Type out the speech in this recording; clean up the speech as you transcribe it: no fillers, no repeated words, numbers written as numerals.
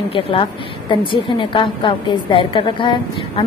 इनके खिलाफ तनसीख निकाह का केस दायर कर रखा है।